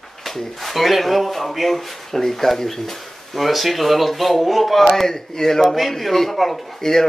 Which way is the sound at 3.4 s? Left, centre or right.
Centre.